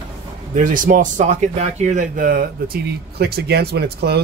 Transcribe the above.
There's a small socket back here that the TV clicks against when it's closed.